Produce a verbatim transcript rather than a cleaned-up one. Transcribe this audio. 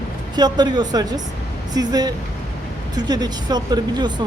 Fiyatları göstereceğiz. Siz de Türkiye'deki fiyatları biliyorsanız.